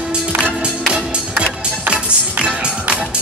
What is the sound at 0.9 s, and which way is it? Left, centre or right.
Music, right.